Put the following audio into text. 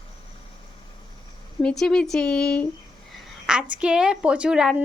মিচি মিচি। আজকে প্রচুর রান্না।